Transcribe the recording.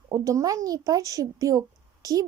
У доменній печі білки.